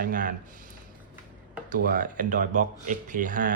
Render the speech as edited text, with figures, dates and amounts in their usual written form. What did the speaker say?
งานตัว Android Box XP5